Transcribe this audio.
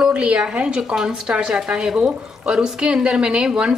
लिया है जो कॉर्न स्टार्च आता है वो, और उसके अंदर मैंने 1